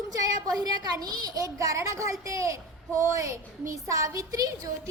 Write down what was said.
तुमच्या या बहिऱ्या कानी एक गाराणा घालते. होय, मी सावित्री ज्योती.